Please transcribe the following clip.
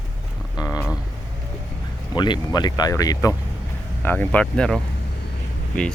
Muli, bumalik tayo rito. Aking partner, oh.